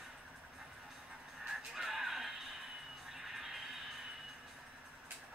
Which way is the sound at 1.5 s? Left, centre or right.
Centre.